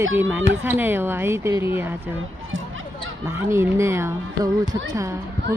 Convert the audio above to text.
들이 많이 사네요. 아이들이 아주 많이 있네요. 너무 좋다.